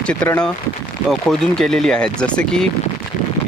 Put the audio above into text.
चित्रणं खोदून केलेली आहेत, जसं की.